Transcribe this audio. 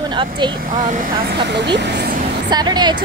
An update on the past couple of weeks. Saturday I took